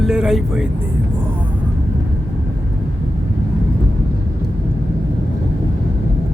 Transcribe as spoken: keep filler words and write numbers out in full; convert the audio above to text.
అయిపోయింది.